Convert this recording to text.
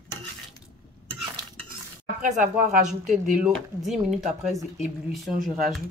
Après avoir rajouté de l'eau, 10 minutes après ébullition, je rajoute.